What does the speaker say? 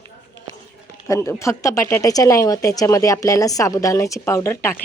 पण फक्त बटाट्याच्या नाही होत, त्याच्यामध्ये आपल्याला साबुदाण्याची पावडर टाकायची.